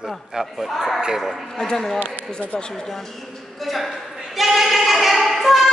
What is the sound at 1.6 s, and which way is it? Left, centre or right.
Speech, centre.